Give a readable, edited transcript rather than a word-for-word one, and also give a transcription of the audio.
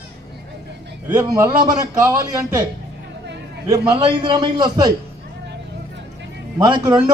రేపు మళ్ళా మనకు కావాలి అంటే రేపు మళ్ళా ఇందిరమ్మ ఇండ్లు వస్తాయి మనకు.